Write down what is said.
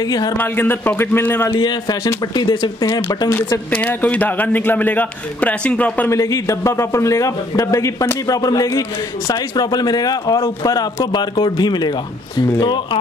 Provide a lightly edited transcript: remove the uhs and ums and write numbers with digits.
हर माल के अंदर पॉकेट मिलने वाली है, फैशन पट्टी दे सकते हैं, बटन दे सकते हैं, कोई धागा निकला मिलेगा, प्रेसिंग प्रॉपर मिलेगी, डब्बा प्रॉपर मिलेगा, डब्बे की पन्नी प्रॉपर मिलेगी, साइज प्रॉपर मिलेगा और ऊपर आपको बारकोड भी मिलेगा। तो।